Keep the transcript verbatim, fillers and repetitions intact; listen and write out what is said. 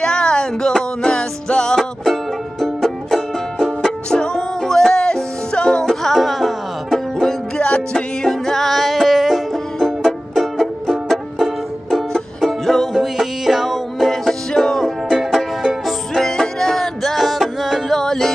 I'm gonna stop. Somewhere, somehow, we got to unite. Love without measure, sweeter than a lollipop.